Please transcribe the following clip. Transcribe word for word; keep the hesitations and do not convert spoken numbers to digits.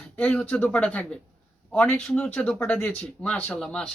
এই হচ্ছে দোপাট্টা থাকবে, অনেক সুন্দর হচ্ছে দোপাট্টা দিয়েছি, মাশাআল্লাহ মাশাআল্লাহ।